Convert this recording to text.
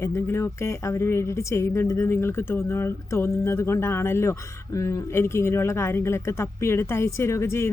എന്തെങ്കിലുമൊക്കെ അവർ വേണ്ടിയിട്ട് ചെയ്യുന്നുണ്ടെന്ന് നിങ്ങൾക്ക് തോന്നുന്നത് കൊണ്ടാണല്ലോ എനിക്കിങ്ങനെയുള്ള കാര്യങ്ങളൊക്കെ തപ്പിയെടുത്ത് അയച്ചു തരികയൊക്കെ ചെയ്യുന്നത്.